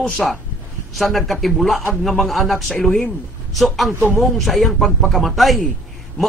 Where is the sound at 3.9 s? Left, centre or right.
Right.